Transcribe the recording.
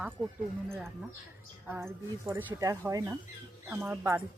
মা করতো উনুনে রান্না, আর বিয়ের পরে সেটা আর হয় না। আমার বাড়ি।